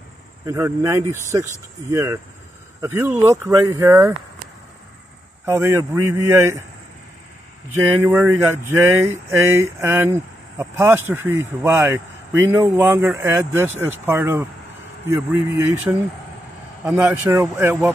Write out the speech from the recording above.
In her 96th year. If you look right here, how they abbreviate January, you got J-A-N apostrophe Y. We no longer add this as part of the abbreviation. I'm not sure at what